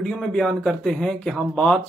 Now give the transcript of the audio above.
Video में बयान करते हैं कि हम बात।